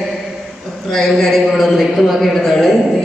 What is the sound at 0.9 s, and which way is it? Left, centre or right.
A man's voice, centre.